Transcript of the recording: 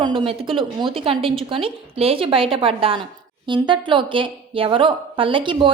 రెండు మెతుకులు మూతికంటించుకుని లేచి బయటపడ్డాను. ఇంతట్లోకే ఎవరో పల్లకీ.